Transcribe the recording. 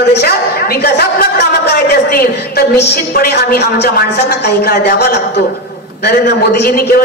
प्रदेशात विकासात्मक कामं करायची असतील तर निश्चितपणे आम्ही आमच्या माणसांना काही काळ द्यावा लागतो. नरेंद्र मोदीजींनी केवळ